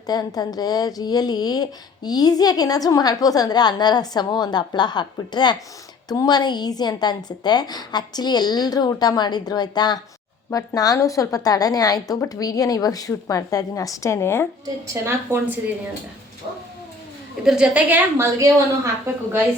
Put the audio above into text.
ಅಂತಂದರೆ ರಿಯಲಿ ಈಸಿಯಾಗಿ ಏನಾದರೂ ಮಾಡ್ಬೋದು ಅಂದರೆ ಅನ್ನ ರಸಮು ಒಂದು ಹಪ್ಳ ಹಾಕ್ಬಿಟ್ರೆ ತುಂಬಾ ಈಸಿ ಅಂತ ಅನಿಸುತ್ತೆ. ಆ್ಯಕ್ಚುಲಿ ಎಲ್ಲರೂ ಊಟ ಮಾಡಿದರು ಆಯಿತಾ, ಬಟ್ ನಾನು ಸ್ವಲ್ಪ ತಡನೇ ಆಯಿತು. ಬಟ್ ವೀಡಿಯೋನ ಇವಾಗ ಶೂಟ್ ಮಾಡ್ತಾಯಿದ್ದೀನಿ ಅಷ್ಟೇ. ಚೆನ್ನಾಗಿ ಪೋಣಿಸಿದ್ದೀನಿ ಅಂತ. ಇದ್ರ ಜೊತೆಗೆ ಮಲ್ಲಿಗೆ ಹೂವನ್ನು ಹಾಕಬೇಕು ಗೈಸ್.